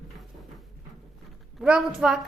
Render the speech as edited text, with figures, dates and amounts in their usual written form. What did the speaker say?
Bura mutfak.